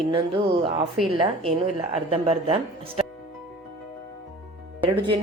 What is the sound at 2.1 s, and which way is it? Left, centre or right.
Speech, centre.